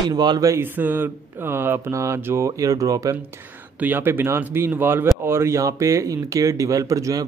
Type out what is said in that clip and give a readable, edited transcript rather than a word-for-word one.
Involve है इस अपना जो एयर ड्रॉप है, तो यहाँ पे बिनांस भी इन्वॉल्व है और यहाँ पे इनके डेवलपर जो हैं।